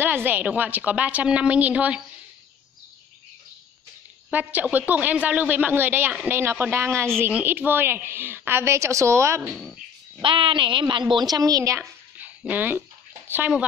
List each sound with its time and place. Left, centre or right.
0.0 s a woman's voice: right
4.3 s a woman's voice: centre; by 9.5 s right
10.2 s a woman's voice: right
12.2 s a sound: right